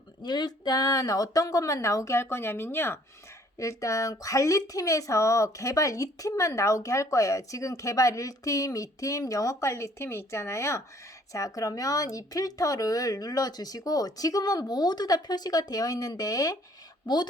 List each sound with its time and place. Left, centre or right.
0.2 s speech: left
3.6 s speech: left
17.1 s a woman's voice: left